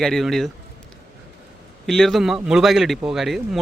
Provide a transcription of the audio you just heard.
ಗಾಡಿ ನೋಡಿ ಇದು. ಇಲ್ಲಿರೋದು ಮುಳಬಾಗಿಲು ಡಿಪೋ ಗಾಡಿ.